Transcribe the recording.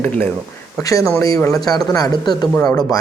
കണ്ടിട്ടില്ലായിരുന്നു. പക്ഷേ നമ്മൾ ഈ വെള്ളച്ചാട്ടത്തിന് അടുത്തെത്തുമ്പോൾ അവിടെ.